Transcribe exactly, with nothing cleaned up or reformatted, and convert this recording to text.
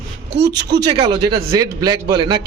কুচকুচে কালো, যেটা জেড ব্ল্যাক বলে না।